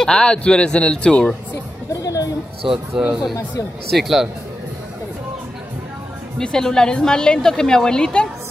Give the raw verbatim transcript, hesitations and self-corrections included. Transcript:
Ah, tú eres en el tour. Sí, pero yo le doy Så att, eh, información. Sí, claro. Mi celular es más lento que mi abuelita.